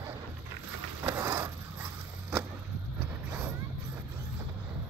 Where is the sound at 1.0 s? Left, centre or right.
Right.